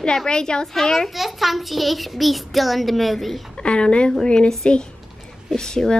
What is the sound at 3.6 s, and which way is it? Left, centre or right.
A child's voice, left.